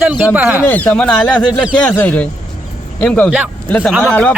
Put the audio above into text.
ધમકી પાહા. નહીં, તમને આલ્યા છે એટલે ક્યાં છે રે એમ કહું છું. એટલે તમારે આલવા.